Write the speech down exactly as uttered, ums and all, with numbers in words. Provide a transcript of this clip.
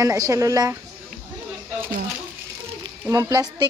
Na siya, Lola. Hmm. Imong plastic.